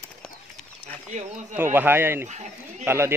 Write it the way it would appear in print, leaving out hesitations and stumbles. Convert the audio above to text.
Oh, bahaya ini. Kalau dia